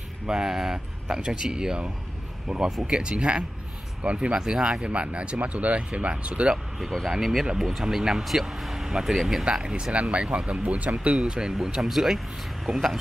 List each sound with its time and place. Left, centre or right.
0.3 s speech: centre
4.4 s speech: centre
4.8 s speech: right
7.1 s speech: centre
9.5 s speech: right
9.9 s speech: right
10.2 s speech: right
11.1 s speech: centre